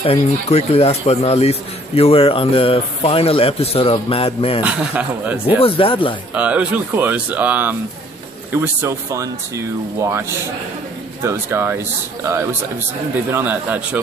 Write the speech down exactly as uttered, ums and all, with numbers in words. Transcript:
And quickly, last but not least, you were on the final episode of Mad Men. I was. yeah. What was that like? Uh, it was really cool. It was, um, it was so fun to watch those guys. Uh, it was, it was they've been on that, that show.